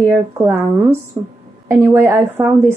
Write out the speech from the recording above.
Here clowns. Anyway, I found this.